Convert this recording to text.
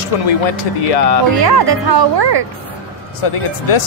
When we went to the... Well, yeah, that's how it works. So I think it's this